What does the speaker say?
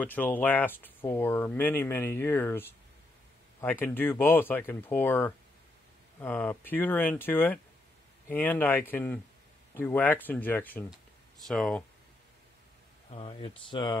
Which will last for many, many years. I can do both. I can pour pewter into it, and I can do wax injection. So it's